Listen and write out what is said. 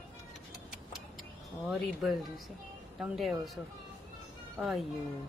Horrible, you see. Down there also. Aiyo.